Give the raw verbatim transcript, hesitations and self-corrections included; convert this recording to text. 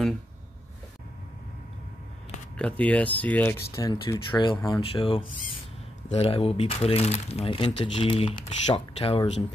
Got the S C X ten two Trail Honcho that I will be putting my Integy shock towers and